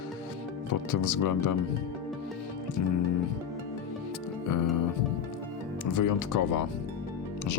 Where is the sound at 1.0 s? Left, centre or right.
Left.